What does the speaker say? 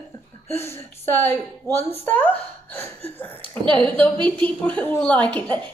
So, 1 star? No, there'll be people who will like it.